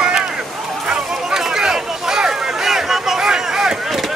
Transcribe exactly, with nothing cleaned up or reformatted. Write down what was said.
Let's go. Hey, hey, hey, hey.